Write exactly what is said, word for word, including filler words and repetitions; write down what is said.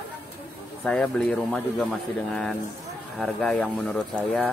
Saya beli rumah juga masih dengan harga yang menurut saya.